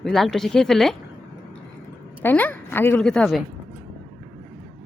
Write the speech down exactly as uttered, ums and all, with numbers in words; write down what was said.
ওই লালটু এসে খেয়ে ফেলে, তাই না? আগে এগুলো খেতে হবে।